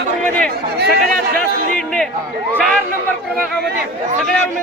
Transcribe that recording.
मध्ये सगळ्यात जास्त लीडने 4 नंबर प्रभागामध्ये सगळ्या.